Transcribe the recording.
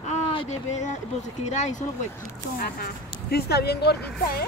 Ay, de veras, pues es que mira, hizo el huequito. Ajá. Sí, está bien gordita, ¿eh?